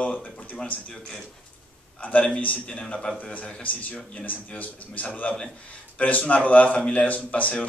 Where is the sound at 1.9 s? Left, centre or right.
Left.